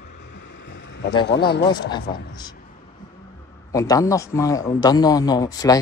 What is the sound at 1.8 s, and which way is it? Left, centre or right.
Speech, centre.